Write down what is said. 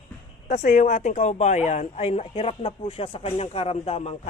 Kasi yung ating kaubayan ay hirap na po siya sa kanyang karamdaman.